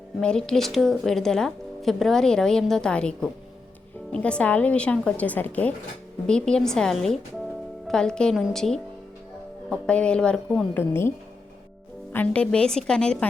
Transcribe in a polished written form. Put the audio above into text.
Merit list విడుదల ఫిబ్రవరి 28వ తారీఖు. ఇంకా శాలరీ విషయానికి వచ్చేసరికి BPM salary 12K నుంచి 30,000 వరకు ఉంటుంది. అంటే బేసిక్ అనేది.